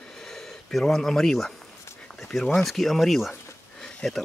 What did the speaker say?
Перуан амарилла. Это перуанский амарилла. Это